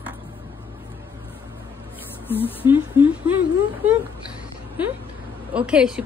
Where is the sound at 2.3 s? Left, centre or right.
Centre.